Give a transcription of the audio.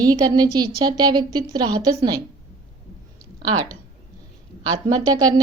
करण्याची इच्छा त्या व्यक्तीत राहतच नाही. 8. आत्महत्या करण्या.